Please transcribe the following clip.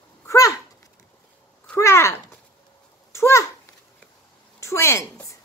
Cr, crab. Tw, twins.